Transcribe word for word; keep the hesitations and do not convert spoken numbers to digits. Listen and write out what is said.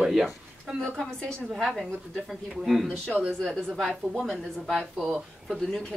Yeah. From the conversations we're having with the different people we have on the show, there's a there's a vibe for women, there's a vibe for, for the new kids.